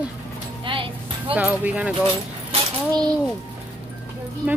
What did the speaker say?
So we're gonna go. Oh.